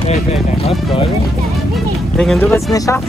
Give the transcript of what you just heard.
Nee, nee, nee, was Leute? Wegen du bist nicht.